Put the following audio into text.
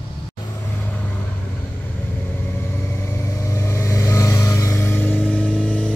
(no speech)